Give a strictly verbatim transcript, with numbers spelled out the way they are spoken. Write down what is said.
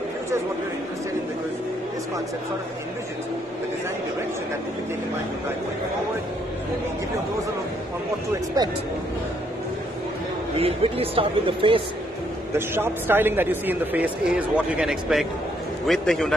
The future is what we're interested in because this concept sort of envisions the design direction that will be taken by Hyundai going forward. Let me give you a closer look on what to expect. We'll quickly start with the face. The sharp styling that you see in the face is what you can expect with the Hyundai.